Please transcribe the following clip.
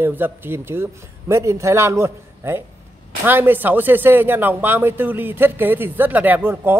Đều dập chìm chữ Made in Thailand luôn. Đấy. 26cc nha, nòng 34 ly, thiết kế thì rất là đẹp luôn, có.